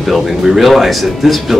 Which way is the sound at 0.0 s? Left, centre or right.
Centre.